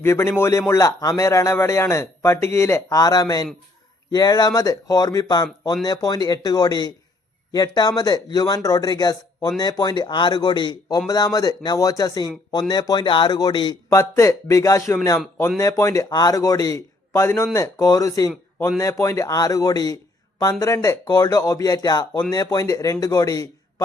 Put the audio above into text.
വിപണി മൂല്യമുള്ള അമേ റാണവാഡയാണ് പട്ടികയിലെ ആറാമൻ. ഏഴാമത് ഹോർമിപാം 1.8 കോടി. എട്ടാമത് യുവൻ റോഡ്രിഗസ് 1.6 കോടി. ഒമ്പതാമത് നവോച്ച സിംഗ് 1.6 കോടി. 10 ബികാഷ് യുംനം 1.6 കോടി. 11 കോറു സിംഗ് 1.6 കോടി. 12 കോൾഡോ ഒബിയേറ്റ 1.2 കോടി.